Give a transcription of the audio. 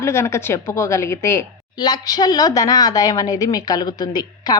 కనుక చెప్పుకోగలిగితే లక్షల్లో ధన ఆదాయం అనేది మీకు కలుగుతుంది.